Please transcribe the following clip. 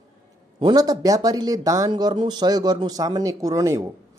हुन त व्यापारीले दान गर्नु, सहयोग गर्नु सामान्य कुरो नै हो।